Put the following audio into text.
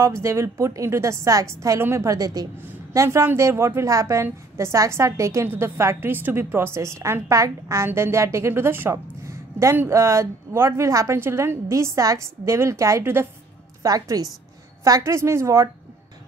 They will put into the sacks, थैलों में भर देते. Then from there what will happen? The sacks are taken to the factories to be processed and packed, and then they are taken to the shop. Then what will happen, children? These sacks they will carry to the factories. Factories means what?